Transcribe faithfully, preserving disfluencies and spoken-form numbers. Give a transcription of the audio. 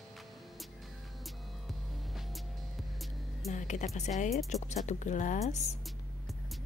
Nah, kita kasih air cukup satu gelas.